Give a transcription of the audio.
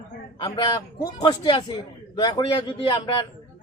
আমরা খুব কষ্টে আছি। দয়া করিয়া যদি আমরা।